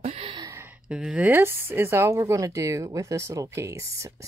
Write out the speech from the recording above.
This is all we're going to do with this little piece.